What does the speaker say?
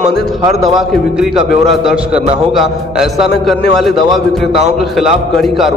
संबंधित हर दवा की बिक्री का ब्यौरा दर्ज करना होगा। ऐसा न करने वाले दवा विक्रेताओं के खिलाफ कड़ी कार्रवाई।